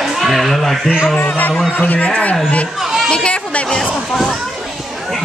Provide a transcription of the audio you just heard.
Yeah, look like Dino about to went for the eyes. Be careful, baby. That's gonna fall off.